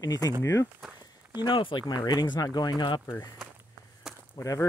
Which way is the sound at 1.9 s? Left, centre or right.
Left.